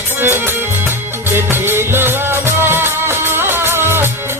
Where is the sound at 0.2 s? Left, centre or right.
Right.